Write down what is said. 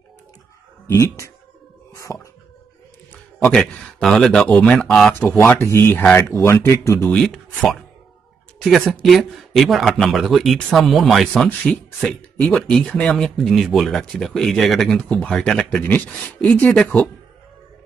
It for. Okay, তাহলে the woman asked what he had wanted to do it for. ঠিক আছে, clear? এইবার 8 number দেখো, "Eat some more, my son," she said. এইবার এইখানে আমি একটা জিনিস বলে রাখছি, দেখো, এই জায়গাটা কিন্তু খুব ভাইটাল একটা জিনিস। এই যে দেখো।